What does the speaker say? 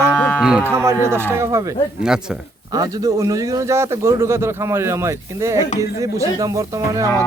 খামারিরা 10 টাকা পাবে। আচ্ছা। আর যদি অন্য যে কোনো জায়গাতে গরু ঢোকায় তাহলে খামারিরা মাইর। কিন্তু 1 কেজি ভুসির দাম বর্তমানে আমাদের।